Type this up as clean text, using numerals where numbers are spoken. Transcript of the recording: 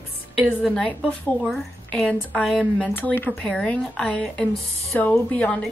It is the night before and I am mentally preparing. I am so beyond